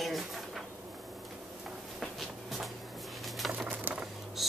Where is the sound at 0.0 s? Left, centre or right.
Centre.